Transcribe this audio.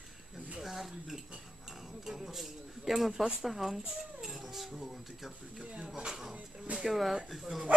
En niet te hard bippen, want anders... Ik heb een vaste hand. Oh, dat is goed, want ik heb geen vaste hand. Ik wel. Ik film.